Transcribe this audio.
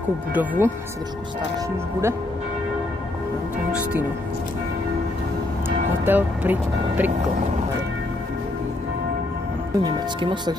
Takovou budovu, asi trošku starší už bude. No, to je hustý, no. Hotel Prikl. Německý most, tak.